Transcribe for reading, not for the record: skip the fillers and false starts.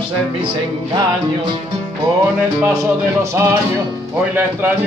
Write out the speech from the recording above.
Mis engaños, con el paso de los años, hoy la extraño.